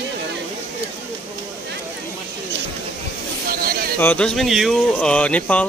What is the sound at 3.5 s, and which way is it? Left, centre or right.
Speech, right.